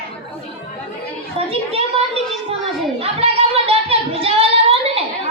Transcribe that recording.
સચિન, કેમ આટલી ચિંતામાં છે? આપણા ગામમાં ડોક્ટર ભેજાવાલા ને.